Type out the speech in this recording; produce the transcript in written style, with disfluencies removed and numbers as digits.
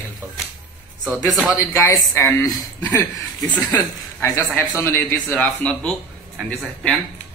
Helpful. So this is about it, guys, and this I just have so many this rough notebook and this pen.